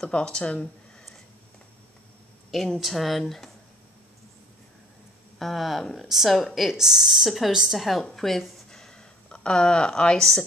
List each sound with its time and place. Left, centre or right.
0.1 s speech: left
2.5 s a woman's voice: centre
5.4 s a woman's voice: centre
8.6 s a sound: centre